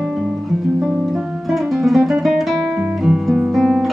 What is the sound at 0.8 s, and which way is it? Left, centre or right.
Guitar, centre.